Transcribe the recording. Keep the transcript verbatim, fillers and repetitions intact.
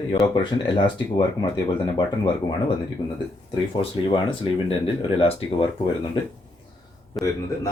Yoke portion elastic വർക്കും അതേപോലെ തന്നെ ബട്ടൺ വർക്കുമാണ് വന്നിരിക്കുന്നത്. Three four സ്ലീവാണ്. സ്ലീവിന്റെ എൻഡിൽ ഒരു എലാസ്റ്റിക് വർക്ക് വരുന്നുണ്ട്. വരുന്നത്.